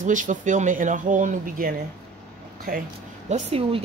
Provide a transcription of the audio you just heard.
Wish fulfillment and a whole new beginning. Okay, let's see what we